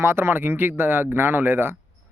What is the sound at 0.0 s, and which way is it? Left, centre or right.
A man's voice, right.